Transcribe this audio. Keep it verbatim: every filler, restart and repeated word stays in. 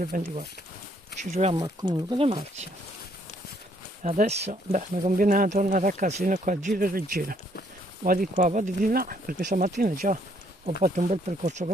Ventiquattro. Ci troviamo al Comune di Marzia. Adesso, beh, mi conviene tornare a casa, fino qua, giro e rigiro. Vado di qua, vado di là, perché stamattina già ho fatto un bel percorso.